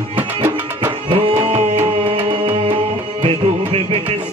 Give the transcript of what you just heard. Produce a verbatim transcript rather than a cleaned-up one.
हो बेदू बेबे।